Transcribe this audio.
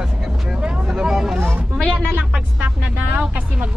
Sila ma'am, ano? Mamaya na lang pag-stop na daw kasi mag